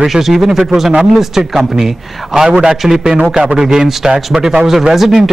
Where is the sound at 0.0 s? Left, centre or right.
Centre.